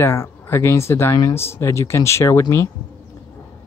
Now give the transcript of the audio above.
Against the diamonds that you can share with me?